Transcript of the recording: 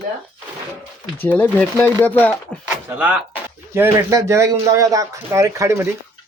जेळे भेटलं एकदाचा. चला. जेळे भेटल्या, जेळ्या घेऊन जाऊया डायरेक्ट खाडीमध्ये.